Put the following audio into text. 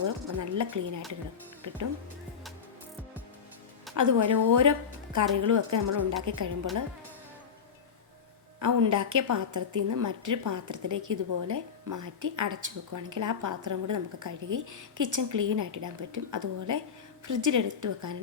നല്ല ക്ലീനായിട്ട് കിട്ടും. അതുപോലെ ഓരോ കറികളും ഒക്കെ നമ്മൾ ഉണ്ടാക്കി കഴിയുമ്പോൾ ആ ഉണ്ടാക്കിയ പാത്രത്തിൽ നിന്ന് മറ്റൊരു പാത്രത്തിലേക്ക് ഇതുപോലെ മാറ്റി അടച്ചു വെക്കുകയാണെങ്കിൽ ആ പാത്രം കൂടി നമുക്ക് കഴുകി കിച്ചൺ ക്ലീനായിട്ടിടാൻ പറ്റും. അതുപോലെ ഫ്രിഡ്ജിലെടുത്ത് വെക്കാനും.